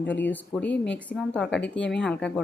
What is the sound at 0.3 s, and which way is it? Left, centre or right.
A woman's voice, centre.